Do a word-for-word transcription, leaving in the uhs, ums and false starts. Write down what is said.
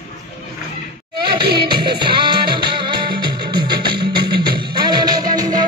జీవిత సారమా.